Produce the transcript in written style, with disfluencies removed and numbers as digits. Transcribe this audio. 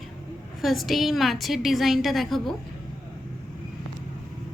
ফার্স্টে এই মাছের ডিজাইনটা দেখাবো।